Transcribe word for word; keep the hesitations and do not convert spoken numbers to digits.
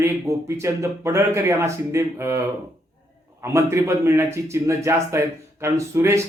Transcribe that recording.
गोपीचंद पडळकर यांना शिंदे मंत्रिपद मिळण्याची चिन्ह जास्त आहेत, कारण सुरेश.